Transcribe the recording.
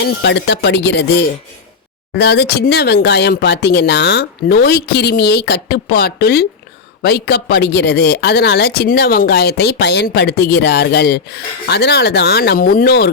பயன்படுத்தப்படுகிறது. அதாவது சின்ன வெங்காயம் பார்த்திங்கன்னா நோய் கிருமியை கட்டுப்பாட்டுள் வைக்கப்படுகிறது. அதனால் சின்ன வெங்காயத்தை பயன்படுத்துகிறார்கள். அதனால தான் நம் முன்னோர்கள்.